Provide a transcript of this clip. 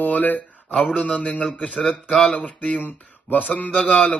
പോലെ അവിടുന്ന് നിങ്ങൾക്ക് ശരത്കാല വൃഷ്ടിയും വസന്തകാല